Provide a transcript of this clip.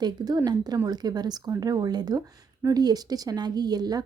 ತೆಗೆದು ನಂತರ ಮೊಳಕೆ ಬರಿಸ್ಕೊಂಡ್ರೆ ಒಳ್ಳೆಯದು. ನೋಡಿ ಎಷ್ಟು ಚೆನ್ನಾಗಿ ಎಲ್ಲ.